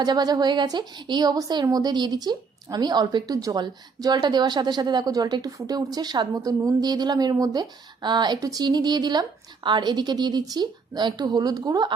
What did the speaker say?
ভাজা ভাজা হয়ে গেছে। এই অবস্থায় এর মধ্যে দিয়ে দিচ্ছি আমি অল্প একটু জল। জলটা দেওয়ার সাথে সাথে দেখো জলটা একটু ফুটে উঠছে। স্বাদ মতো নুন দিয়ে দিলাম, এর মধ্যে একটু চিনি দিয়ে দিলাম, আর এদিকে দিয়ে দিচ্ছি একটু হলুদ গুঁড়ো।